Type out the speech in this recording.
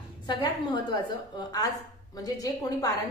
सगळ्यात महत्वाचं, आज म्हणजे जे कोणी पारायण